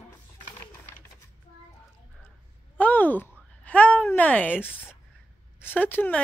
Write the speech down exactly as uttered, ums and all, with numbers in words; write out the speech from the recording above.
Oh, how nice. Such a nice.